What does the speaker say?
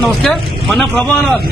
వస్తే మన ప్రభావాలు.